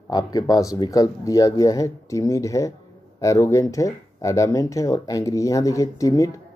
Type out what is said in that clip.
आपके पास विकल्प दिया गया है, टिमिड है, एरोगेंट है, एडामेंट है और एंग्री। यहाँ देखिए टिमिड,